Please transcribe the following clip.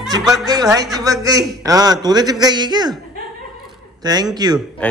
चिपक गई भाई, चिपक गई। हाँ तूने चिपकाई है क्या? Thank you.